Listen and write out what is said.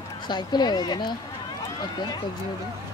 Cycle हवं ना आता पबजीमध्ये.